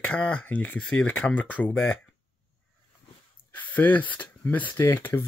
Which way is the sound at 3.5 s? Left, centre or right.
Left.